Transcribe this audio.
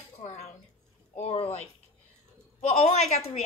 Clown. Or like, well, only I got the